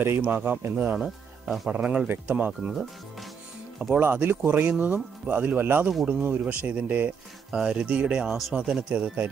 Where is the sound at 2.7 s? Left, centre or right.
Centre.